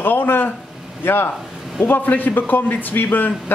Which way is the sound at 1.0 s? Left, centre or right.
Left.